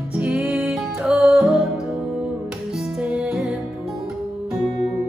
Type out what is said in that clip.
De todos os tempos.